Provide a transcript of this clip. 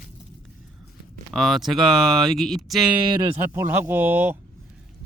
제가 여기 잎재를 살포를 하고.